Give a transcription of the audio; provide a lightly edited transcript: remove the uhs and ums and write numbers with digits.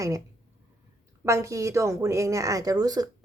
เนี่ย บางทีตัวของคุณเองเนี่ยอาจจะรู้สึก